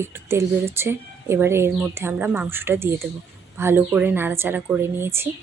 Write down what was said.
একটু তেল বেরোচ্ছে। এবারে এর মধ্যে আমরা মাংসটা দিয়ে দেবো। ভালো করে নাড়াচাড়া করে নিয়েছি।